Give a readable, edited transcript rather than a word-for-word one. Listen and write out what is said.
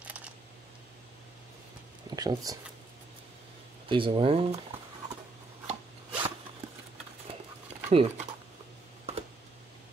Actually, let's put these away.